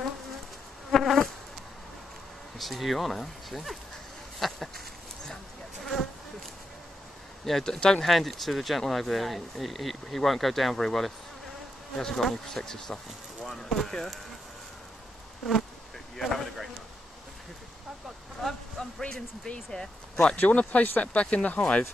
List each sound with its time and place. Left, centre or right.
0.9 s insect: centre
2.6 s speech: centre
4.4 s a sound: centre
7.4 s speech: centre
16.2 s speech: centre
18.4 s speech: centre
20.3 s speech: left